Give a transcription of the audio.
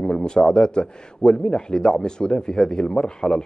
المساعدات والمنح لدعم السودان في هذه المرحلة.